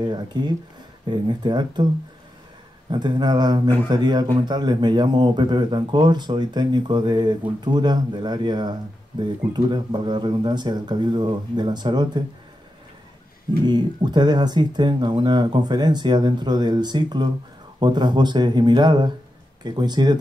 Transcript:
Aquí, en este acto. Antes de nada, me gustaría comentarles, me llamo Pepe Betancor, soy técnico de cultura, del área de cultura, valga la redundancia, del Cabildo de Lanzarote. Y ustedes asisten a una conferencia dentro del ciclo Otras Voces y Miradas, que coincide